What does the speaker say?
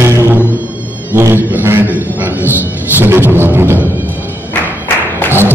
You who is behind it, and is Senator Aduda.